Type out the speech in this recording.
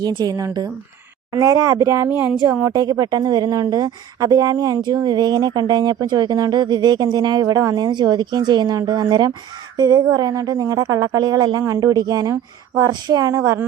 ചെയ്യുന്നുണ്ട്. അന്നേരം അഭിരാമി അഞ്ജു അങ്ങോട്ടേക്ക് പെട്ടെന്ന് വരുന്നുണ്ട്. അഭിരാമി അഞ്ജുവും വിവേകിനെ കണ്ടു കഴിഞ്ഞപ്പം ചോദിക്കുന്നുണ്ട്, വിവേക് എന്തിനാണ് ഇവിടെ വന്നതെന്ന് ചോദിക്കുകയും ചെയ്യുന്നുണ്ട്. അന്നേരം വിവേക് പറയുന്നുണ്ട്, നിങ്ങളുടെ കള്ളക്കളികളെല്ലാം കണ്ടുപിടിക്കാനും വർഷയാണ്.